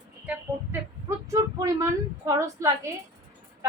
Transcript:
এটা করতে প্রচুর পরিমাণ খরচ লাগে।